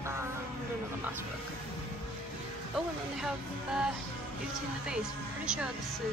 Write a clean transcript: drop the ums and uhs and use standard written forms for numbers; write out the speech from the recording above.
And another mask book. Oh, and then they have Beauty and the Beast. I'm pretty sure this